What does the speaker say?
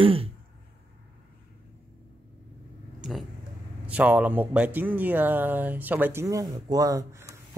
Đấy. Sò là 179 với 679 là của.